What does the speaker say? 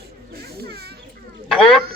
Vote.